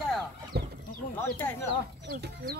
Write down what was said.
Nó chạy nữa.